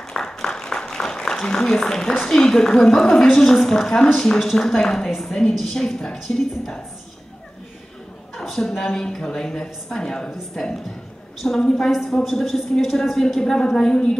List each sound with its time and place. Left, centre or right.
0.1 s a sound: centre
2.2 s a woman's voice: centre
8.5 s a woman's voice: centre
13.4 s a woman's voice: centre